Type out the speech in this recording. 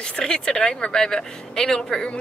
Industrieterrein waarbij we €1 per uur moeten.